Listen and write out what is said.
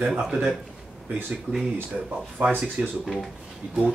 Then after that, basically is that about 5-6 years ago, he go.